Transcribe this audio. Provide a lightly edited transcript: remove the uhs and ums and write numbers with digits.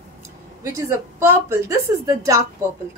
Which is a purple. This is the dark purple.